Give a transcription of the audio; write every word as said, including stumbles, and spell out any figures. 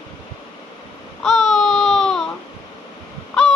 অ।